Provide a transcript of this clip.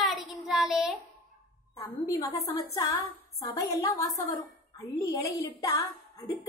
ஆடுகின்றாளே. தம்பி மக சமைச்சா சபையெல்லாம் வாச வரும். அள்ளி இலையிலிட்டா அடுக்க.